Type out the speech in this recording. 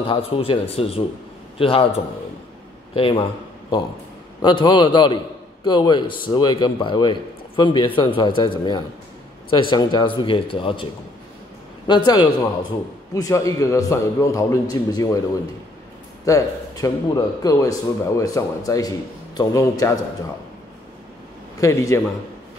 它出现的次数，就是它的总和，可以吗？哦，那同样的道理，个位、十位跟百位分别算出来再怎么样，再相加是不是可以得到结果？那这样有什么好处？不需要一个个算，也不用讨论进不进位的问题，在全部的个位、十位、百位算完，在一起总共加总就好了，可以理解吗？